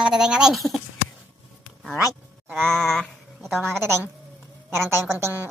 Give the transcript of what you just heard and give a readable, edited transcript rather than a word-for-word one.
Katiteng natin. Alright. Saka ito mga katiteng, meron tayong konting